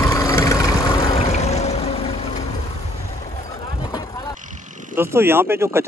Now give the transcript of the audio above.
दोस्तों यहाँ पे जो कचरा